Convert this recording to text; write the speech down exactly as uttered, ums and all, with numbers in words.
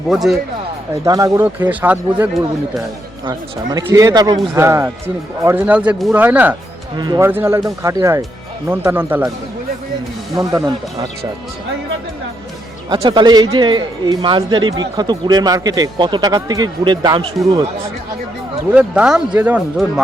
বোঝে, এই দানা গুঁড়ো খেয়ে স্বাদ বুঝে গুড় নিতে হয়। আচ্ছা, মানে খেয়ে তারপর বুঝতে হবে। হ্যাঁ, চিনি অরিজিনাল যে গুড় হয় না, অরিজিনাল একদম খাঁটি হয়, নোনতা নোনতা লাগবে, নোনতা নোনতা। আচ্ছা আচ্ছা আচ্ছা, তাহলে এই যে এই মাছদের এই বিখ্যাত গুড়ের মার্কেটে কত টাকার থেকে গুড়ের দাম শুরু হচ্ছে? গুড়ের দাম যে যেমন।